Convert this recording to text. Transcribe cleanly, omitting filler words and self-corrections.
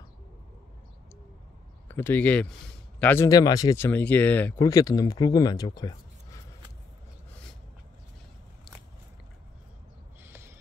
그리고 또 이게 나중 되면 아시겠지만 이게 굵게 또 너무 굵으면 안 좋고요.